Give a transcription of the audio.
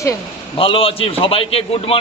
ভালো আছি, সবাইকে গুড মর্নিং।